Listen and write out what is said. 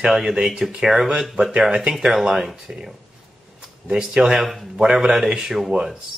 Tell you they took care of it, but I think they're lying to you. They still have whatever that issue was.